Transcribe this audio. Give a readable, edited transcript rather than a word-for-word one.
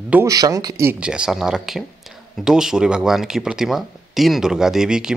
2 शंख एक जैसा ना रखें, 2 सूर्य भगवान की प्रतिमा, 3 दुर्गा देवी की।